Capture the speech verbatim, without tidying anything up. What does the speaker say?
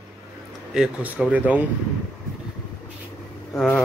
एक खुशखबरी दूँ।